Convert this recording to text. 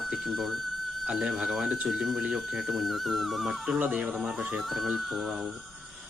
പ്രാർത്ഥിക്കുമ്പോൾ അല്ലെ ഭഗവാന്റെ ചൊല്ലും വിളിയൊക്കെ ആയിട്ട് മുന്നോട്ട് പോകുമ്പോൾ മറ്റുള്ള ദേവതമാരുടെ ക്ഷേത്രങ്ങളിൽ പോകാവോ?